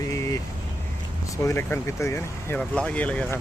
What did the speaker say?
ఈ సోది లెక్క అనిపిస్తుంది కానీ ఇలా బ్లాగ్ చేయలే కదా.